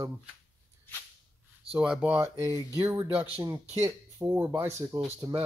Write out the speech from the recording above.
So I bought a gear reduction kit for bicycles to mount.